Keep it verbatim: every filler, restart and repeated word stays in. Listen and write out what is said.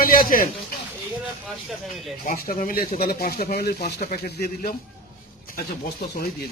Family আছেন? পাঁচটা family আছে, তাহলে পাঁচটা ফ্যামিলির পাঁচটা প্যাকেট দিয়ে দিলাম। আচ্ছা, বস্তা সহি দিয়ে।